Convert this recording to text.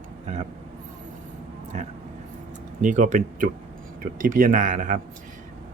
นะครับ นะ นี่ก็เป็นจุดที่พิจารณานะครับ